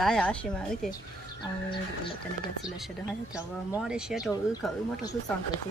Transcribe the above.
Đấy à, xí mà ư chị là cho nên chỉ là sẽ được hai cháu mò để xe đồ ư cỡ mò cho thứ sòn cỡ.